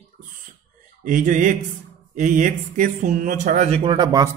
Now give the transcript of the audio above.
এই যে এক্স, এই এক্সকে শূন্য ছাড়া যে কোনো একটা বাস্তব।